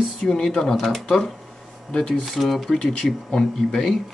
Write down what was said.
You need an adapter that is pretty cheap on eBay.